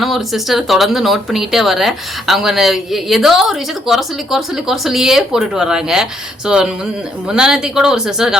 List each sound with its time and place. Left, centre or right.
0.0 s speech: centre